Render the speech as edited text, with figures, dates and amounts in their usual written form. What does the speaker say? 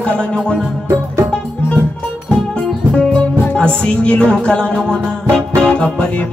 Kala ɲɔgɔn na, a sinjiliw kala ɲɔgɔn na, ka balima.